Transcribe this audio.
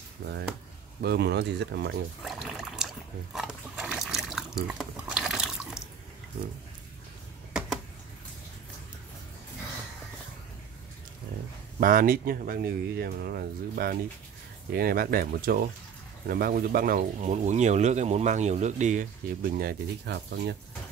Đấy, bơm của nó thì rất là mạnh rồi. Đấy, 3 lít nhé, bác lưu ý cho em nó là giữ 3 lít. Thì cái này bác để một chỗ, là bác nào muốn uống nhiều nước ấy, muốn mang nhiều nước đi ấy, thì bình này thì thích hợp bác nhé.